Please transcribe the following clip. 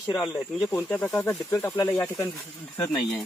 शिरा आलेल्या आहेत, म्हणजे कोणत्या प्रकारचा डिफेक्ट आपल्याला या ठिकाणी दिसत नाहीये.